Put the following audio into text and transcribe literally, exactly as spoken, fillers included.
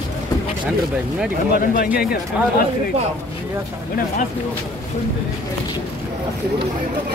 நன்றி பாய். முன்னாடி நண்பா நண்பா இங்கே இங்கே. மாஸ்க்.